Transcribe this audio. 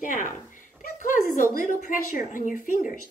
Down. That causes a little pressure on your fingers.